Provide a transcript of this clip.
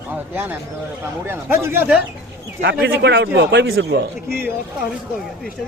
Half KG কটা উঠবো? কয় পিস উঠবো? কি?